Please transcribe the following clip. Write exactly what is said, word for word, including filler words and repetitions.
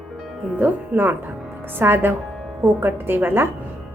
ಒಂದು ನಾಟ್ ಹಾಕ್ಬೇಕು. ಸಾದಾ ಹೂ ಕಟ್ತೀವಲ್ಲ.